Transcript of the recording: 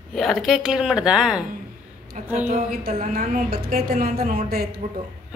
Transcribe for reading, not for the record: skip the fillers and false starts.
ಅದಕ್ಕೆ ಕ್ಲೀನ್ ಮಾಡ್ದಾ? ಅದು ಸತ್ತೋಗಿತ್ತಲ್ಲ, ನಾನು ಬದುಕೈತೇನೋ ಅಂತ ನೋಡಿದೆ ಎತ್ಬಿಟ್ಟು.